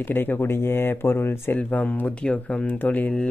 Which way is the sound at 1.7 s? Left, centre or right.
Left.